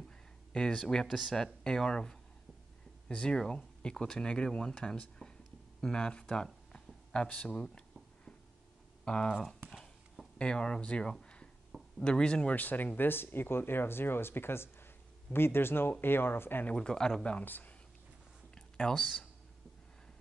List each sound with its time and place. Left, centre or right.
0.5 s speech: centre
1.0 s speech: centre
1.3 s speech: centre
9.0 s speech: centre
12.5 s speech: left
16.7 s speech: centre
17.5 s speech: left
18.5 s a sound: centre